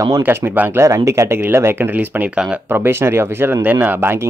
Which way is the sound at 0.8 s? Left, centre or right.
Right.